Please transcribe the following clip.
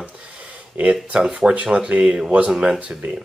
it unfortunately wasn't meant to be.